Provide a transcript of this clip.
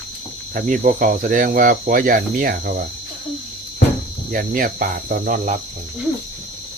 ถ้ามีดบ่เข้าแสดงว่าผัวย่านเมียเขาว่า ย่านเมียปาดตอนนอนหลับ